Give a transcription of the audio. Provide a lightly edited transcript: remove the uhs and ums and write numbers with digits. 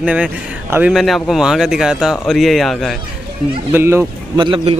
में। अभी मैंने आपको वहाँ का दिखाया था और ये यहाँ का है, बिल्कुल मतलब बिल्कुल।